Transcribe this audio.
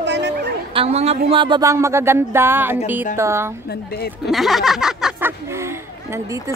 Ang mga bumababang magaganda andito. Nandito. Nandito.